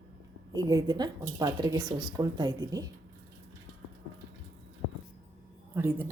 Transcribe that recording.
ಈಗ ಇದನ್ನು ಒಂದು ಪಾತ್ರೆಗೆ ಸೋಸ್ಕೊಳ್ತಾ ಇದ್ದೀನಿ. ನೋಡಿ, ಇದನ್ನು.